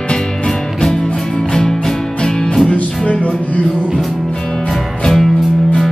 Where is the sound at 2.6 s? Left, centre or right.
Left.